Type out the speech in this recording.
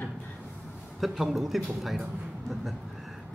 Thích không đủ thuyết phục thầy đâu.